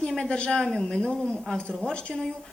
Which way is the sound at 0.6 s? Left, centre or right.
Centre.